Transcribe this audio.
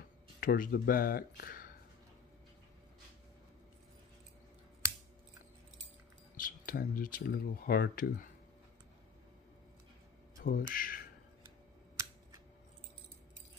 Towards the back. Sometimes it's a little hard to push.